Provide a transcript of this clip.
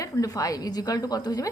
25 is equal to কত হয়ে যাবে?